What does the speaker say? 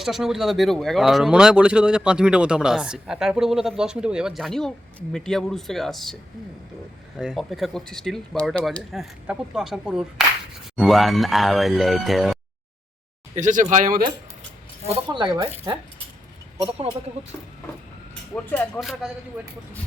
10টার সময় বলছে দাদা বেরোবো, 11টার সময়। আর মনে হয় বলেছিল তোকে যে 5 মিনিটের মধ্যে আমরা আসছি। আর তারপরে বললো তার 10 মিনিটের মধ্যে। এবার জানিও মেটিয়াবুরুজ থেকে আসছে। তো অপেক্ষা করছি, স্টিল 12টা বাজে। হ্যাঁ, তারপর তো আসার পর ওর 1 hour later. এসেছে ভাই আমাদের। কতক্ষণ লাগে ভাই? হ্যাঁ, কতক্ষণ অপেক্ষা করছি? করছে 1 ঘন্টার কাছাকাছি ওয়েট করছি।